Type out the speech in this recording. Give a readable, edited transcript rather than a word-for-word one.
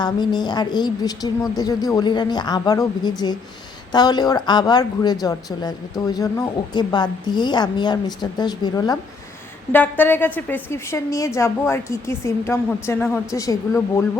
নামই নেই। আর এই বৃষ্টির মধ্যে যদি অলিরানি আবারও ভেজে তাহলে ওর আবার ঘুরে জ্বর চলে আসবে। তো ওই জন্য ওকে বাদ দিয়েই আমি আর মিস্টার দাস বেরোলাম। ডাক্তারের কাছে প্রেসক্রিপশন নিয়ে যাব, আর কি কি সিমটম হচ্ছে না হচ্ছে সেগুলো বলবো।